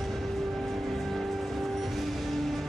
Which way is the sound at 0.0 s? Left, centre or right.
Centre.